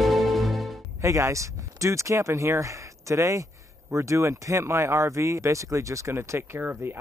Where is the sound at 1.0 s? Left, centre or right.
Right.